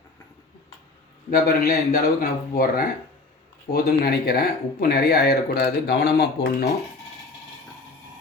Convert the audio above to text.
இந்த பாருங்களேன், இந்த அளவுக்கு நான் உப்பு போடுறேன், போதும்னு நினைக்கிறேன். உப்பு நிறைய ஆயிடக்கூடாது, கவனமாக போடணும்.